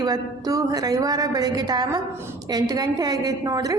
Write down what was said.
ಇವತ್ತು ರವಿವಾರ ಬೆಳಗ್ಗೆ ಟೈಮ್ 8 ಗಂಟೆ ಆಗೈತೆ ನೋಡ್ರಿ.